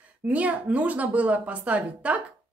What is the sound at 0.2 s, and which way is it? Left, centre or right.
A woman's voice, right.